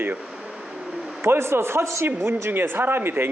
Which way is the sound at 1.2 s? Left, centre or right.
Right.